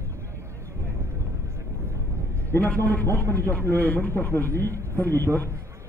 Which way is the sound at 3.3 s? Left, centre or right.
Left.